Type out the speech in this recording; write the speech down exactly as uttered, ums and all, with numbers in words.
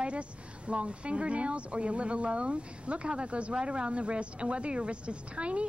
Long fingernails, or you live alone. Look how that goes right around the wrist, and whether your wrist is tiny